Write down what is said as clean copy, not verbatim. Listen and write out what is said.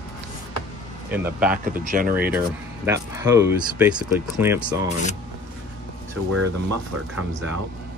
In the back of the generator, that hose basically clamps on to where the muffler comes out.